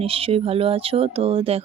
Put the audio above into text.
নিশ্চয়ই ভালো আছো। তো দেখো।